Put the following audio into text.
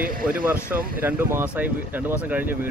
ഒരു വർഷം 2 മാസമായി, 2 മാസം കഴിഞ്ഞ്.